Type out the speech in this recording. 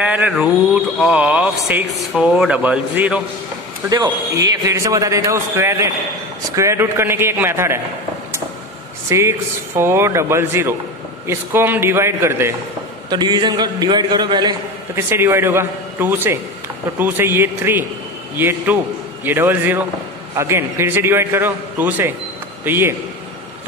Root of 6400। तो देखो ये फिर से बता देता हूँ, स्क्वायर रूट करने की एक मेथड है। 6400 इसको हम डिवाइड करते हैं, तो डिवीजन को डिवाइड करो पहले, तो किससे डिवाइड होगा, 2 से, तो 2 से ये 3, ये 2, ये 00। अगेन फिर से डिवाइड करो 2 से, तो ये।